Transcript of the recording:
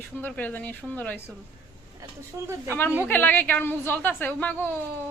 সুন্দর করে জানি সুন্দর হয় চুল। এত সুন্দর। আমার মুখে লাগে কেমন মুখ জ্বলতাছে, ও মা গো।